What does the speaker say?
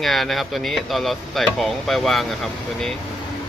งานนะครับ ตัวนี้ตอนเราใส่ของไปวางอะครับ ตัวนี้